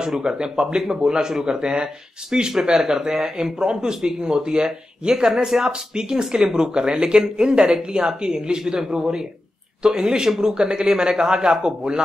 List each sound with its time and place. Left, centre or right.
0.0 s speech: centre